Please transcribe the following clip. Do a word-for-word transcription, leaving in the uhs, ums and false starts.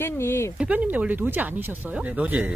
대표님, 대표님네 원래 노지 아니셨어요? 네, 노지.